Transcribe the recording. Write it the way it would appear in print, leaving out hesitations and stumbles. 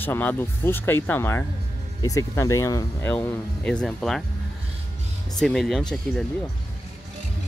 Chamado Fusca Itamar. Esse aqui também é um exemplar semelhante àquele ali, ó.